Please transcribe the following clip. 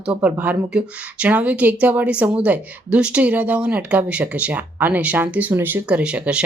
પર ભાર મૂક્યો. જણાવ્યું કે એકતાવાળી સમુદાય દુષ્ટ ઈરાદાઓને અટકાવી શકે છે અને શાંતિ સુનિશ્ચિત કરી શકે છે.